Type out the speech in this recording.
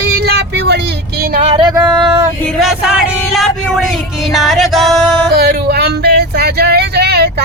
ला पिवळी किनार ग. हिरव्या साडीला पिवळी किनार ग. करू आंबेचा जय जय.